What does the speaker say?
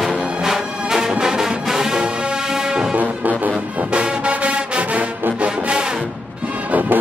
(no speech)